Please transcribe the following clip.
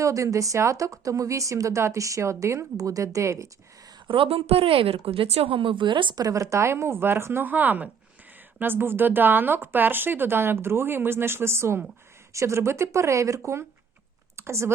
Один десяток, тому 8 додати ще 1 буде 9. Робимо перевірку. Для цього ми вираз перевертаємо вверх ногами. У нас був доданок перший, доданок другий, ми знайшли суму. Щоб зробити перевірку, з